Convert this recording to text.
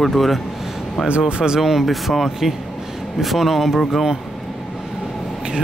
Gordura. Mas eu vou fazer um bifão aqui. Bifão não, um hamburgão. Que